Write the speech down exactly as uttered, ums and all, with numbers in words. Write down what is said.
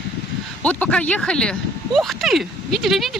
Вот пока ехали. Ух ты! Видели, видели?